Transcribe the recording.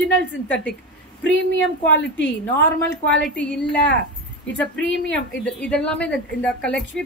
Original synthetic, premium quality, normal quality இல்ல. It's a premium. இதெல்லாமே இந்த லக்ஷ்மி.